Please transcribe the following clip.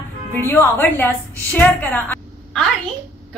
Video आवडल्यास share करा आणि.